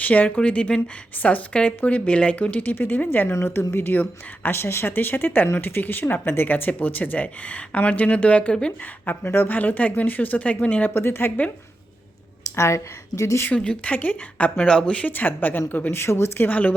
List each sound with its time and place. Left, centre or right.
0.0 s speech: left
2.7 s speech: left
3.4 s speech: left; by 8.7 s centre
9.2 s speech: left
10.9 s speech: left
12.5 s speech: left
13.5 s speech: centre
15.1 s speech: left
16.4 s speech: left